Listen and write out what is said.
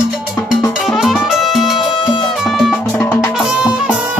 (no speech)